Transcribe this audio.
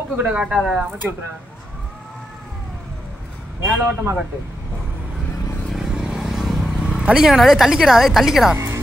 மூக்கு கிட்ட காட்டாத, அமைச்சு விட்டுறேன். மேலோட்டமா காட்டு. தள்ளிக்கங்கடா, டேய் தள்ளிக்கடா, டேய் தள்ளிக்கடா.